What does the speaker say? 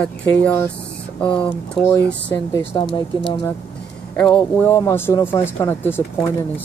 Chaos toys, and they stopped making them. We all Monsuno fans kind of disappointed and